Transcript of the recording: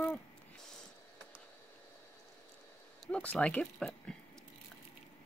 Looks like it, but.